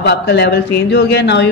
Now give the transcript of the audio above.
अब आपका level change हो गया। Now.